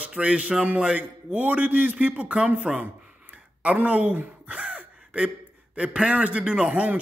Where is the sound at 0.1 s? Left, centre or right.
Right.